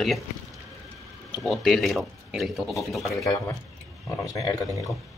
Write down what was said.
चलिए, तो बहुत तेज़ है ये लोग। ये देखिए, दो तीन तो उठा के लेके आया हूँ मैं, और हम इसमें ऐड कर देंगे इनको।